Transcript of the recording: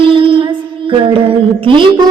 कढईतली.